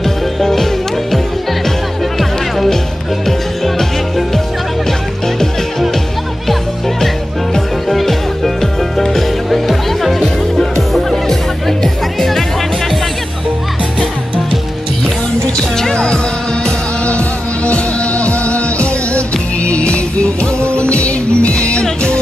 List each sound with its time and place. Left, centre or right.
0.0 s music: centre
2.1 s music: centre
7.9 s music: centre
15.9 s music: left
16.6 s music: left